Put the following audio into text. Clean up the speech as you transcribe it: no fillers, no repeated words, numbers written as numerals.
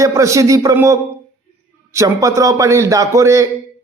प्रसिद्धी प्रमुख चंपतराव पाटील डाकोरे.